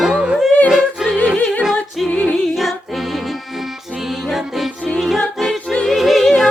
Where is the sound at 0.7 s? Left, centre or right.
Centre.